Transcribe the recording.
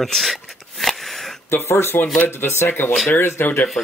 The first one led to the second one. There is no difference.